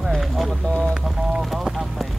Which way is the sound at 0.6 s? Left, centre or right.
Centre.